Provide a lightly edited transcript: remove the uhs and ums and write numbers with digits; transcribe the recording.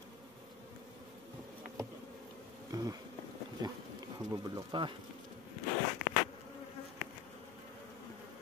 حبوب اللقاح.